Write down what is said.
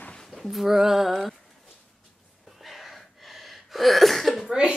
Bruh. Breathe.